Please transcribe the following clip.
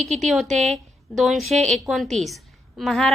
किती होते? 229.